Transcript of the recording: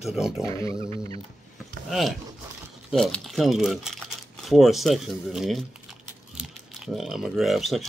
Alright, so it comes with four sections in here. I'm gonna grab section.